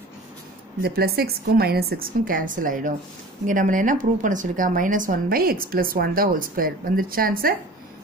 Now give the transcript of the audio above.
இந்த plus எக்ஸ்க்கும் minus எக்ஸ்க்கும் cancel ஆகிடும். இங்கே நம்மளை என்ன ப்ரூவ் பண்ண சொல்லியிருக்காங்க? Minus one by x plus one the whole square வந்துருச்சா ஆன்சர்?